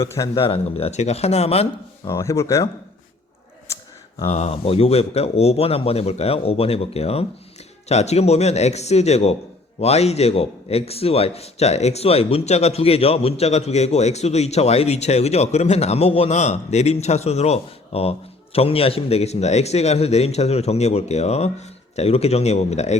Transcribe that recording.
이렇게 한다라는 겁니다. 제가 하나만 해볼까요? 뭐 요거 해볼까요? 5번 한번 해볼까요? 5번 해볼게요. 자, 지금 보면 x제곱, y제곱, xy. 자, xy 문자가 두 개죠. 문자가 두 개고 x도 2차, y도 2차예요. 그죠? 그러면 아무거나 내림차순으로 정리하시면 되겠습니다. x에 관해서 내림차순으로 정리해 볼게요. 자, 이렇게 정리해 봅니다.